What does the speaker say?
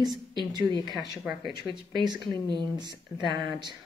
Into the Akashic Records, which basically means that